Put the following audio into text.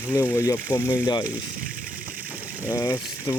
Можливо, я помиляюсь.